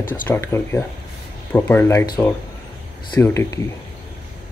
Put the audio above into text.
Start कर गया proper lights और CO2 की।